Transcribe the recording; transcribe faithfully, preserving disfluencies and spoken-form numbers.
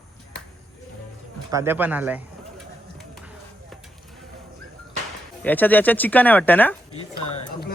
पाद्या पण आलाय. याच्यात याच्यात चिकन आहे वाटतं ना?